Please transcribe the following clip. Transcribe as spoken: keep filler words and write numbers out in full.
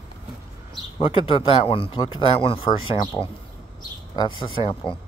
Look at the, that one. Look at that one for a sample. That's the sample.